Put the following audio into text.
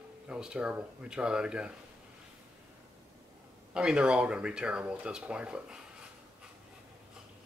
That was terrible. Let me try that again. I mean, they're all going to be terrible at this point, but.